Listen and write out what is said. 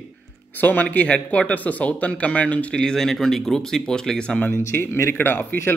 so మనకి head quarters southern command నుంచి release అయినటువంటి గ్రూప్ సి పోస్టులకి సంబంధించి మీరు ఇక్కడ అఫీషియల్